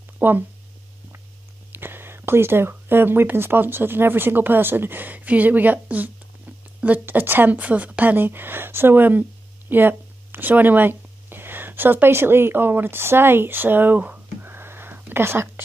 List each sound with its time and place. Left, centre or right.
0.2 s speech: right
1.7 s speech: right